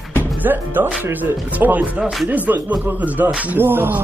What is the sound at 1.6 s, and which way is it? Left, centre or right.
Groan, centre.